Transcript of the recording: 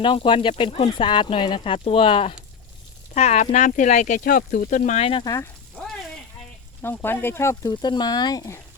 น้องขวัญจะเป็นคนสะอาดหน่อยนะคะ ตัว ถ้าอาบน้ำทีไรแกชอบถูต้นไม้นะคะ น้องขวัญแกชอบถูต้นไม้